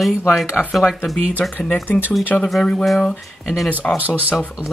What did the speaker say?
Like, I feel like the beads are connecting to each other very well, and then it's also self.